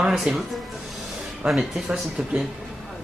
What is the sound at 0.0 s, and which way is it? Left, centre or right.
Music, centre.